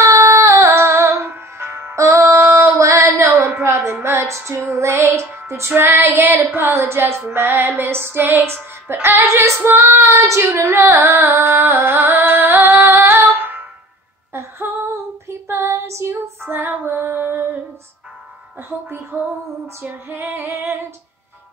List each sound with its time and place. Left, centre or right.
0.0 s music: right
2.0 s female singing: right
3.6 s music: right
5.8 s child singing: right
11.1 s music: right
15.2 s female singing: right
16.4 s child singing: right
18.6 s child singing: right